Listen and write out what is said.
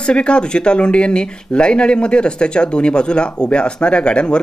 सेविका रुचिता लोंढे यांनी लाईन आळीमध्ये रस्त्याच्या दोन्ही बाजूला उभ्या असणाऱ्या गाड्यांवर.